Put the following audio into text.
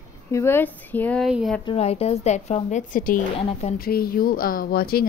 Viewers, here you have to write us that from which city and a country you are watching.